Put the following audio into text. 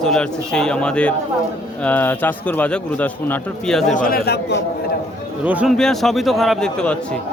চলে আসছে সেই আমাদের চাঁচকৈড় বাজার, গুরুদাসপুর নাটোর পেঁয়াজের বাজারে। রসুন পেঁয়াজ সবই তো খারাপ দেখতে পাচ্ছি।